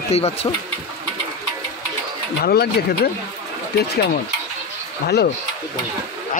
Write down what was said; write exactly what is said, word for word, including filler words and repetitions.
দেখতেই পাচ্ছ। ভালো লাগছে খেতে? টেস্ট কেমন? ভালো।